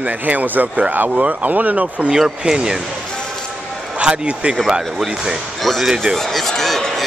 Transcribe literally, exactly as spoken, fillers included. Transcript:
That hand was up there. I, I want to know from your opinion, how do you think about it? What do you think? What did it do? It's good.